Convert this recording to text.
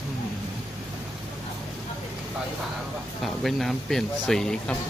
สระว่ายน้ำเปลี่ยนสีครับ